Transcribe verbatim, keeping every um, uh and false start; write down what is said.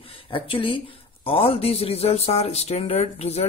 Actually, all these results are standard results.